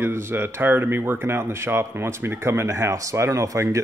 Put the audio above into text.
Is tired of me working out in the shop and wants me to come in the house. So I don't know if I can get